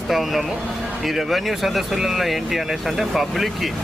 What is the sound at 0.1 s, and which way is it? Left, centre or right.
Speech, centre.